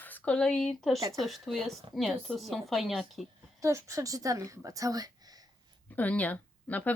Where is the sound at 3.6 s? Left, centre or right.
Right.